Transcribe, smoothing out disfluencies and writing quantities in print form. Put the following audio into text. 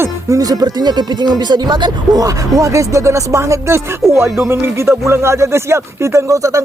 Ini sepertinya kepiting yang bisa dimakan. Wah, wah guys, dia ganas banget guys. Waduh, mending kita pulang aja guys ya. Kita nggak usah.